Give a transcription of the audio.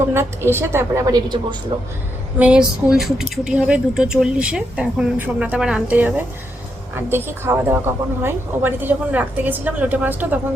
সোমনাথ এসে তারপরে আবার এডিটে বসলো। মেয়ের স্কুল ছুটি হবে 2:40-এ, তা এখন সোমনাথ আবার আনতে যাবে। আর দেখি খাওয়া দাওয়া কখন হয়। ও বাড়িতে যখন রাখতে গেছিলাম লোটে মাছটা, তখন